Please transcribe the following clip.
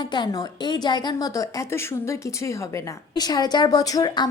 কেন, এই জায়গার মতো এত সুন্দর কিছুই হবে না। এই 4.5 বছর।